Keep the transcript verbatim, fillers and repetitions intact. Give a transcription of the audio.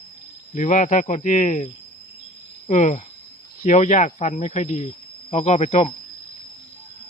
หรือว่าถ้าคนที่ เออเคี้ยวยากฟันไม่ค่อยดีเราก็ไปต้ม